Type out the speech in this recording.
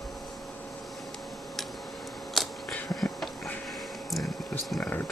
Okay, and just a matter of